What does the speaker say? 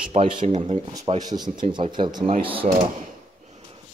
Spicing and spices and things like that. It's a nice.